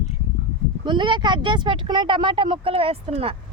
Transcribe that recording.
ముందుగా కట్ చేసి పెట్టుకున్న టమాటా ముక్కలు వేస్తున్నా.